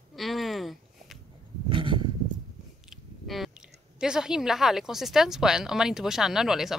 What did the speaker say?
Det är så himla härlig konsistens på en om man inte får kärna då liksom.